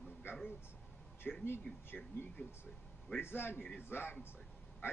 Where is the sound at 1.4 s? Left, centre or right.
Left.